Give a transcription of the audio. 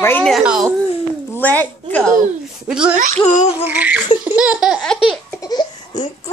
Right now. Let go. Let go. Let go.